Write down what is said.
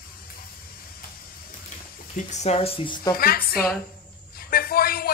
Fix her, sister, fix her. Before you